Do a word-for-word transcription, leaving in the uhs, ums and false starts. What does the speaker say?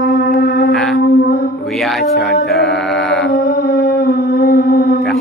ها وياك the.